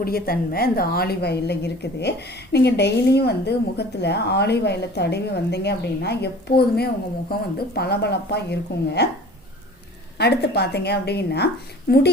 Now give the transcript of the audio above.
கூடிய தன்மை இந்த ஆலிவ் ஆயிலில் இருக்குது. நீங்கள் டெய்லியும் வந்து முகத்தில் ஆலிவ் ஆயிலை தடவி வந்தீங்க அப்படின்னா எப்போதுமே உங்கள் முகம் வந்து பளபளப்பாக இருக்குங்க. அடுத்து பார்த்தீங்க அப்படின்னா முடி.